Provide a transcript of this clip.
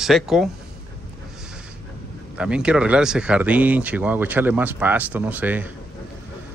Seco. También quiero arreglar ese jardín, Chihuahua, echarle más pasto, no sé.